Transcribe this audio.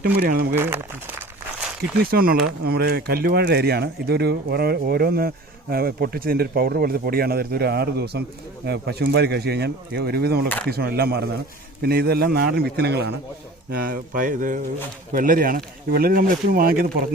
ഒറ്റമൂലിയാണ് നമുക്ക് കിഡ്നി സ്റ്റോണുള്ള നമ്മുടെ കല്ലുവാഴയുടെ അരിയാണ്. ഇതൊരു ഓരോന്ന് പൊട്ടിച്ചതിന്റെ ഒരു പൗഡർ പോലത്തെ പൊടിയാണ്. അതെടുത്ത് ഒരു 6 ദിവസം പശുമ്പാൽ കഴിച്ച് കഴിഞ്ഞാൽ ഒരുവിധമുള്ള കിഡ്നി സ്റ്റോൺ എല്ലാം മാറുന്നതാണ്. പിന്നെ ഇതെല്ലാം നാടൻ വിത്തിനങ്ങളാണ്. ഇത് വെള്ളരിയാണ്. ഈ വെള്ളരി നമ്മളെപ്പോഴും വാങ്ങിക്കുന്നത് പുറത്ത്.